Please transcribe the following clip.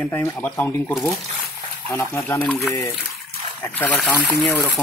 Time আবার counting করব, কারণ আপনারা জানেন যে একটাবার কাউন্টিংয়ে ওরকম।